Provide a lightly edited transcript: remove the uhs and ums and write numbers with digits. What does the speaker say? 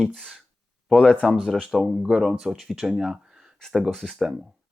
Nic. Polecam zresztą gorąco ćwiczenia z tego systemu.